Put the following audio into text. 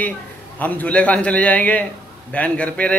हम झूले खाने चले जाएंगे, बहन घर पे रहे।